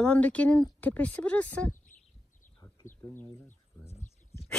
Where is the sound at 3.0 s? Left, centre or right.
Centre.